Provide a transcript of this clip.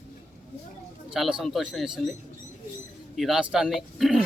చాలా సంతోషం వేసింది. ఈ రాష్ట్రాన్ని.